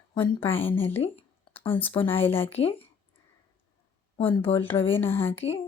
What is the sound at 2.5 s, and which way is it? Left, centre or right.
Speech, left.